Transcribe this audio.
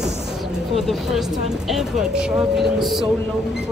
For the first time ever traveling solo.